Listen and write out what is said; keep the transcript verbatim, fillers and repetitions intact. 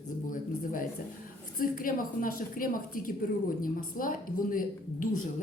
Забула, як називається. В цих кремах, у наших кремах тільки природні масла, і вони дуже.